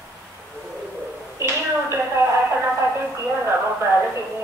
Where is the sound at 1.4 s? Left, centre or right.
Right.